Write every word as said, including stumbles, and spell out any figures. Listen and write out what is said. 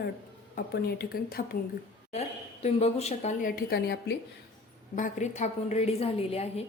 आपण या ठिकाणी थापून घेऊ. तर तुम्ही बघू शकाल, या ठिकाणी आपली भाकरी थापून रेडी झालेली आहे.